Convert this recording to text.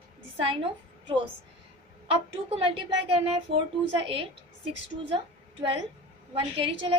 The sign of cross. अब 2 को multiply करना है, 4 2 ज़ा 8, 6 2 ज़ा 12, 1 कैरी चला।